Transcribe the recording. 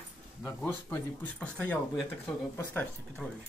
Да господи, пусть постоял бы это кто-то. Поставьте, Петрович.